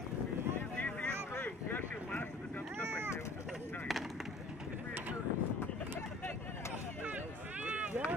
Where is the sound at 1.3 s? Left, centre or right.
Left.